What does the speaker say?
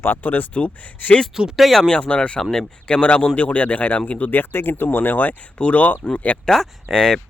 পাথরের স্তূপ, সেই স্তূপটাই আমি আপনার সামনে ক্যামেরাবন্দি করিয়া দেখাইলাম। কিন্তু দেখতে কিন্তু মনে হয় পুরো একটা।